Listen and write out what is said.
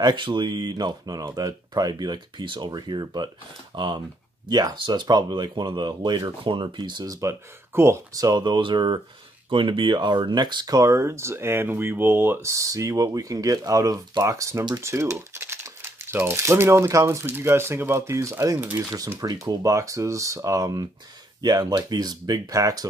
Actually, no, that'd probably be like a piece over here, but yeah, so that's probably like one of the later corner pieces, but cool. So those are going to be our next cards, and we will see what we can get out of box number 2. So let me know in the comments what you guys think about these. I think that these are some pretty cool boxes. Yeah, and like these big packs of